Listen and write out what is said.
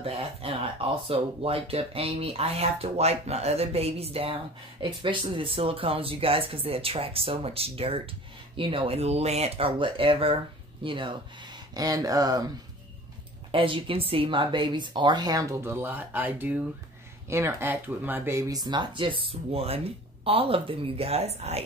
Bath, and I also wiped up Amy. I have to wipe my other babies down, especially the silicones, you guys, because they attract so much dirt, you know, and lint or whatever, you know. And as you can see, my babies are handled a lot. I do interact with my babies, not just one, all of them, you guys. I